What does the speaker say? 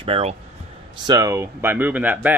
Barrel. So by moving that back,